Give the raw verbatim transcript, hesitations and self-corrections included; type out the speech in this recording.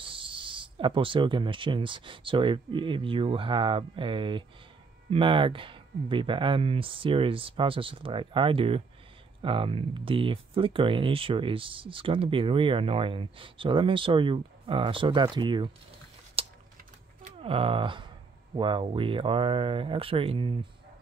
Apple Silicon machines. So if, if you have a Mac with an M series processor like I do, um, the flickering issue is, is going to be really annoying. So let me show you, uh, show that to you. Uh, well, we are actually in.